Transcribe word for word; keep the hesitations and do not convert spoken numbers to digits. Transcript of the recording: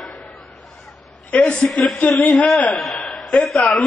ایہہ سکرپچر نہیں ہے، ایہہ دھارمک۔